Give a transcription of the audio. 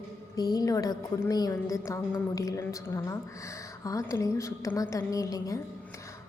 வெயிலோட கொடுமையை வந்து தாங்க முடியலன்னு சொல்லலாம். ஆற்றுலையும் சுத்தமாக தண்ணி இல்லைங்க.